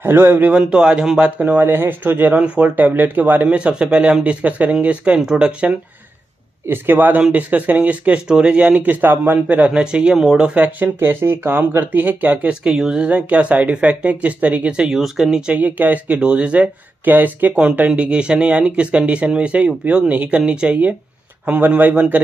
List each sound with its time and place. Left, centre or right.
0.0 s speech: right
0.5 s speech: centre
1.2 s speech: right
3.4 s speech: centre
6.7 s speech: right
8.8 s speech: right
10.1 s speech: centre
10.5 s speech: right
11.8 s speech: right
12.6 s speech: centre
15.0 s speech: centre
15.5 s speech: right